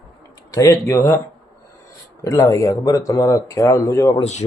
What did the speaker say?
થઈ જ ગયો. હા, કેટલા વાગ્યા ખબર? તમારા ખ્યાલ મુજબ આપણે.